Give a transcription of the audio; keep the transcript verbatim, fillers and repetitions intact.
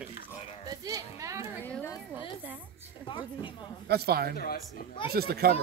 Does it matter if it does this? The box came off. That's fine. It's just the cover.